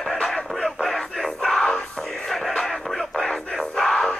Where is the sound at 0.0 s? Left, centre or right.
Centre.